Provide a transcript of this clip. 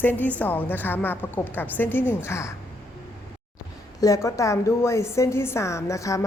ส้นที่2นะคะมาประกบกับเส้นที่1ค่ะ แล้วก็ตามด้วยเส้นที่3นะคะ